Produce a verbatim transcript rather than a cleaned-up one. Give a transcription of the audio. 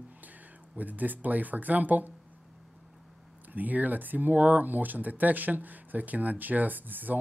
With the display, for example. And here, let's see more motion detection. So you can adjust the zone.